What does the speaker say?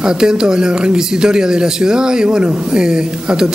Atento a la requisitoria de la ciudad y bueno, a total.